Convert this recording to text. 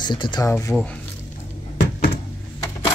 Set تهوع.